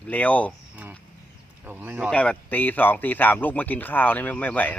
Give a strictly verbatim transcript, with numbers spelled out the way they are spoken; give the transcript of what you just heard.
เร็ว อืม ผมไม่นอน ไม่ใช่แบบตีสองตีสามลุกมากินข้าวนี่ไม่ไม่ไหว